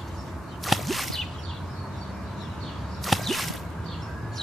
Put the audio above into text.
(no speech)